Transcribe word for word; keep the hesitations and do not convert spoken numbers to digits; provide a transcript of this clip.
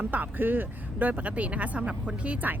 ำตอบคือโดยปกตินะคะสำหรับคนที่จ่าย